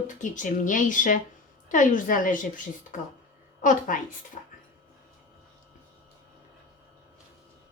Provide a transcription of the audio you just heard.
Czy mniejsze, to już zależy wszystko od Państwa.